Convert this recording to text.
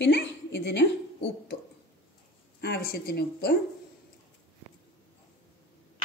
പിന്നെ ഇതിന് ഉപ്പ്, ആവശ്യത്തിന് ഉപ്പ്.